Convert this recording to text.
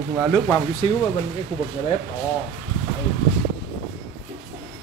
Lướt qua một chút xíu ở bên cái khu vực nhà bếp. Ồ.